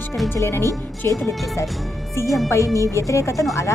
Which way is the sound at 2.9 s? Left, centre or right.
Left.